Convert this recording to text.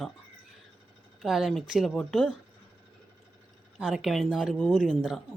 காலையில் மிக்சியில் போட்டு அரைக்க வேண்டிய மாதிரி ஊறி வந்துடும்.